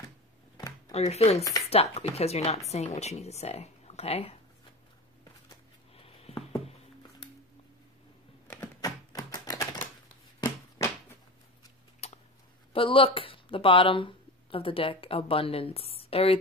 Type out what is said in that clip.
Or you're feeling stuck because you're not saying what you need to say, okay? But look, the bottom of the deck, abundance.